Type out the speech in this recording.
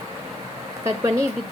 Cut பண்ணி இப்படி.